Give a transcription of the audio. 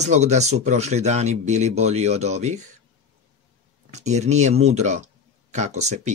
Razlog da su prošli dani bili bolji od ovih, jer nije mudro kako se.